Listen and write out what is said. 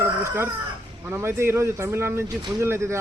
Stars. మనమైతే ఈరోజు తమిళనాడు నుంచి పుంజులను అయితే.